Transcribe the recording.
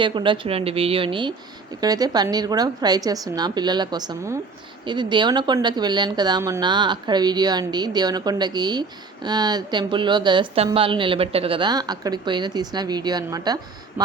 చేయకుండా చూడండి వీడియోని. ఇక్కడైతే పన్నీర్ కూడా ఫ్రై చేస్తున్నా పిల్లల కోసము. ఇది దేవనకొండకి వెళ్ళాను కదా మొన్న, అక్కడ వీడియో అండి. దేవనకొండకి టెంపుల్లో గజస్తంభాలు నిలబెట్టారు కదా, అక్కడికి పోయిన తీసిన వీడియో అనమాట.